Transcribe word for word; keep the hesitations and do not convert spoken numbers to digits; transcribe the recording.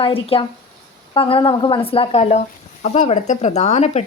ആയിരിക്കാം. അപ്പം അങ്ങനെ നമുക്ക് മനസ്സിലാക്കാമല്ലോ. അപ്പോൾ അവിടുത്തെ പ്രധാനപ്പെട്ട.